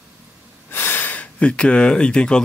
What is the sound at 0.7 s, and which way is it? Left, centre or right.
Snort, left.